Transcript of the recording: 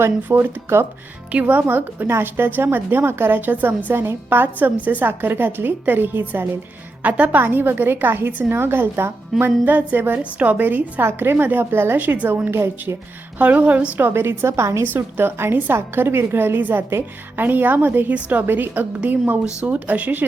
1/4 cup किंवा मग नाश्त्याच्या मध्यम आकाराच्या चमच्याने 5 चमचे साखर घातली तरीही चालेल. आता पाणी वगैरे काहीच न घालता मंद आचेवर स्ट्रॉबेरी साखरेमध्ये आपल्याला शिजवून घ्यायची आहे. हळूहळू स्ट्रॉबेरीचं पाणी सुटतं आणि साखर विरघळली जाते आणि यामध्ये ही स्ट्रॉबेरी अगदी मऊसूत अशी.